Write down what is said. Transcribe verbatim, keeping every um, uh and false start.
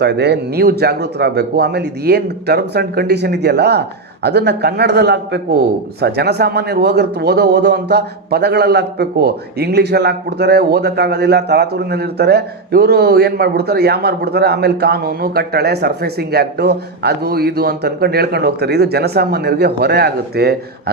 ಇದೆ. ನೀವು ಜಾಗೃತರಾಗಬೇಕು. ಆಮೇಲೆ ಇದು ಏನು terms and condition ಇದೆಯಲ್ಲ, ಅದನ್ನು ಕನ್ನಡದಲ್ಲಿ ಹಾಕಬೇಕು. ಸ ಜನಸಾಮಾನ್ಯರು ಹೋಗಿರ್ತ ಓದೋ ಓದೋ ಅಂತ ಪದಗಳಲ್ಲಿ ಹಾಕಬೇಕು. ಇಂಗ್ಲೀಷಲ್ಲಿ ಹಾಕ್ಬಿಡ್ತಾರೆ, ಓದೋಕ್ಕಾಗೋದಿಲ್ಲ, ತರಾತುರಿನಲ್ಲಿ ಇರ್ತಾರೆ. ಇವರು ಏನು ಮಾಡ್ಬಿಡ್ತಾರೆ, ಯಾಮಾರ್ಬಿಡ್ತಾರೆ. ಆಮೇಲೆ ಕಾನೂನು ಕಟ್ಟಳೆ, ಸರ್ಫೇಸಿಂಗ್ ಆ್ಯಕ್ಟು, ಅದು ಇದು ಅಂತ ಅನ್ಕೊಂಡು ಹೇಳ್ಕೊಂಡು ಹೋಗ್ತಾರೆ. ಇದು ಜನಸಾಮಾನ್ಯರಿಗೆ ಹೊರೆ ಆಗುತ್ತೆ.